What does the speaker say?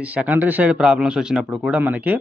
Secondary side problems వచ్చినప్పుడు కూడా మనకి.